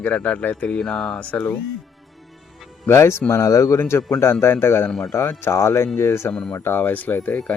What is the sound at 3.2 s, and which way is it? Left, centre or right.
Speech, left.